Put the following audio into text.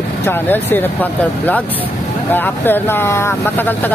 Channel, CNF Hunter Vlogs. After na matagal-tagal.